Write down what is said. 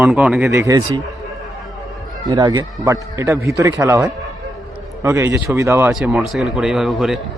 অনেকে দেখেছি এর আগে, বাট এটা ভিতরে খেলা হয়। ওকে, এই যে ছবি দেওয়া আছে, মোটরসাইকেল করে এইভাবে ঘুরে।